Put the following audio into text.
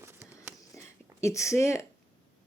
І це.